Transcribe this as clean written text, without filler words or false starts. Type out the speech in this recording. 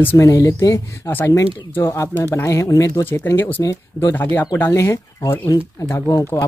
में नहीं लेते हैं। असाइनमेंट जो आपने बनाए हैं उनमें दो छेद करेंगे, उसमें दो धागे आपको डालने हैं और उन धागों को।